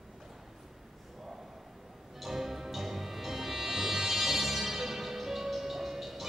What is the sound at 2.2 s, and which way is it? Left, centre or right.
Music, centre.